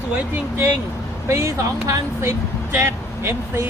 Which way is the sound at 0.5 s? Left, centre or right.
Right.